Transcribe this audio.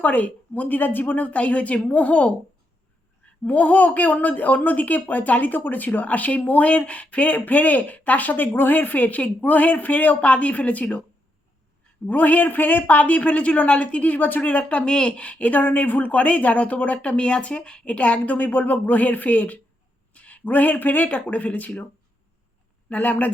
করে। মন্দিরার জীবনেও তাই হয়েছে। মোহ মোহ ওকে অন্যদিকে চালিত করেছিল, আর সেই মোহের ফেরে তার সাথে গ্রহের ফের, সেই গ্রহের ফেরেও পা দিয়ে ফেলেছিল, গ্রহের ফেরে পা দিয়ে ফেলেছিল। নাহলে 30 বছরের একটা মেয়ে এ ধরনের ভুল করে, যার অত বড় একটা মেয়ে আছে? এটা একদমই বলবো গ্রহের ফের, গ্রহের ফেরে এটা করে ফেলেছিল। নাহলে আমরা।